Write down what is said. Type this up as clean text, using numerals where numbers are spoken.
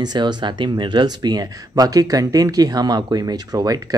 है और साथ ही मिनरल्स भी हैं। बाकी कंटेंट की हम आपको इमेज प्रोवाइड कर।